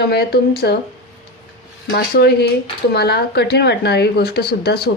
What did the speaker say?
त्यामुळे तुमचं मासोळी ही तुम्हाला कठीण वाटणारी गोष्टसुद्धा सोपी.